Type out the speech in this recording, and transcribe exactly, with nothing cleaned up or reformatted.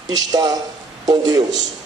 está com Deus.